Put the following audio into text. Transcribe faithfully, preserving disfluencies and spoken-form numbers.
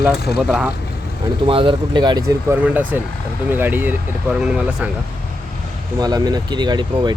सोबत राहा आणि तुम्हाला जर कुठली गाडीची रिक्वायरमेंट असेल तर तुम्ही गाडी रिक्वायरमेंट मला सांगा, तुम्हाला मी नक्की ती गाडी प्रोव्हाइड.